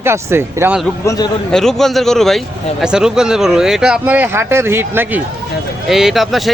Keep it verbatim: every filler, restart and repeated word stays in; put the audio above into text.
আসছে? এটা আমার রূপগঞ্জের গরু। এ, রূপগঞ্জের গরু ভাই। আচ্ছা, রূপগঞ্জের গরু। এটা আপনার এই হাটের হিট নাকি? এই এটা আপনার সেই।